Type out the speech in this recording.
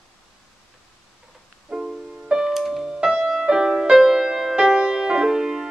(no speech)